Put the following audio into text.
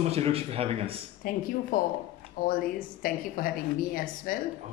So much, Dilrukshi, for having us. Thank you for all this. Thank you for having me as well.